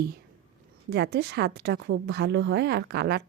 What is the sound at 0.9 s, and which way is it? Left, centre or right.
A woman's voice, right.